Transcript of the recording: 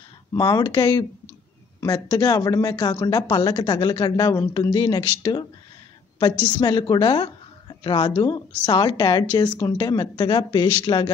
మామిడికాయ మెత్తగా అవ్వడమే కాకుండా పళ్ళకి తగలకుండా ఉంటుంది. నెక్స్ట్ పచ్చి స్మెల్ కూడా రాదు. సాల్ట్ యాడ్ చేసుకుంటే మెత్తగా పేస్ట్ లాగా.